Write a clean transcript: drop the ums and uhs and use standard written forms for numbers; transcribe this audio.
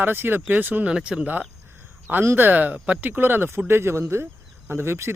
அரசியலை பேசணும்னு நினச்சிருந்தா அந்த பர்டிகுலர் அந்த ஃபுட்டேஜை வந்து அந்த வெப்சீரிஸ்.